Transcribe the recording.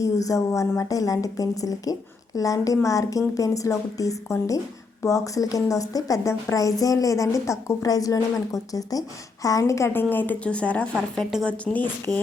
Use అవ్వవు అనమాట ఇలాంటి పెన్సిల్కి. ఇలాంటి మార్కింగ్ పెన్సిల్ ఒకటి తీసుకోండి. బాక్సుల కింద వస్తే పెద్ద ప్రైజ్ ఏం లేదండి, తక్కువ ప్రైజ్లోనే మనకు వచ్చేస్తాయి. హ్యాండ్ కటింగ్ అయితే చూసారా పర్ఫెక్ట్గా వచ్చింది. ఈ స్కేల్.